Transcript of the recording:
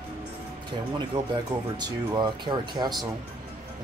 Okay, I want to go back over to Carrick Castle.